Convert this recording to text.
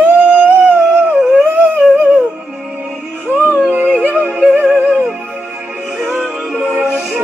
Only you knew how much.